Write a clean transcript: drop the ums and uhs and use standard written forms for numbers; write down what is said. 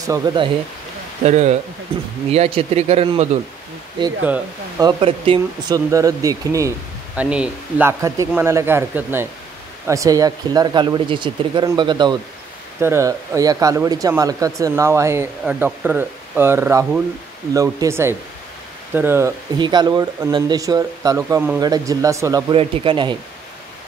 स्वागत आहे. तर या चित्रीकरणमधून एक अप्रतिम सुंदर देखणी आणि लाखात एक म्हणायला काय हरकत नाही अशा या खिल्लार कालवडीचे चित्रीकरण बघत आहोत. तर या कालवडीच्या मालकाचं नाव आहे डॉक्टर राहुल लवटे साहेब. तर ही कालवड नंदेश्वर, तालुका मंगळवेढा, जिल्हा सोलापूर या ठिकाणी आहे.